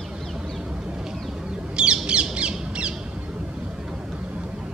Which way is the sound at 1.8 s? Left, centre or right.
Centre.